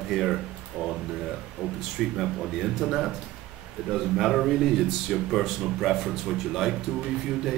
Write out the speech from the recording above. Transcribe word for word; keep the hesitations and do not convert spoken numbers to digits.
Here on uh, OpenStreetMap on the internet. It doesn't matter really, it's your personal preference what you like to review data.